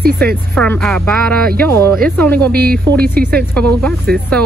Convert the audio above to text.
Cents from Ibotta. Y'all, it's only gonna be 42 cents for both boxes. So